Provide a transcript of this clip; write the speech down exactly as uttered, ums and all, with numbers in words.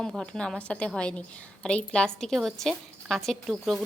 ঘটনা আমার সাথে হয়নি। আর এই প্লাস্টিকে হচ্ছে কাঁচের টুকরোগুলো।